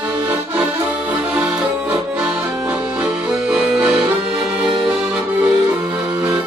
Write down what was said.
(no speech)